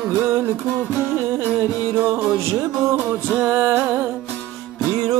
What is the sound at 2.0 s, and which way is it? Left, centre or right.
Music, right.